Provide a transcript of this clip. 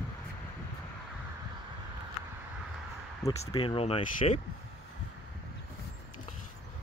Looks to be in real nice shape.